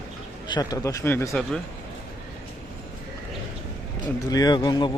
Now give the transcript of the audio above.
7টা 10 মিনিটে ছাড়বে। ধুলিয়া গঙ্গাপুর।